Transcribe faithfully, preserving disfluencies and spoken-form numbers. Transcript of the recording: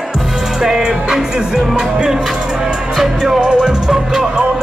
Bad bitches in my picture. Take your hoe and fuck her on.